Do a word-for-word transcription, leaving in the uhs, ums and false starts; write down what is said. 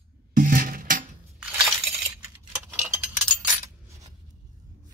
(no speech)